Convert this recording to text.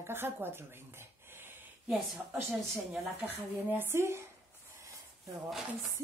Caja 4,20. Y eso, os enseño. La caja viene así. Luego así.